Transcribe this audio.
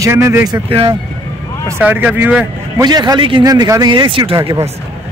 देख सकते हैं आप, और साइड का व्यू है। मुझे खाली एक इंजन दिखा देंगे, एक सीट उठा के बस।